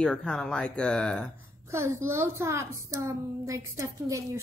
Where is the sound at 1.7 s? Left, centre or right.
Right.